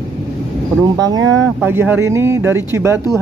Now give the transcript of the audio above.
Penumpangnya pagi hari ini dari Cibatu